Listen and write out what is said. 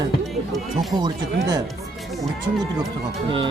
좋고 그렇지. 근데 우리 친구들이 없어갖고.